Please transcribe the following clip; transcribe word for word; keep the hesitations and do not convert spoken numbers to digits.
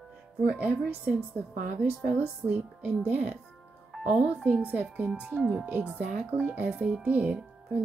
For ever since the fathers fell asleep in death, all things have continued exactly as they did from